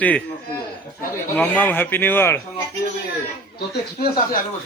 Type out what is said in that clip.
Mammam, happy new year. তোর তো experience আছে আগের বছর।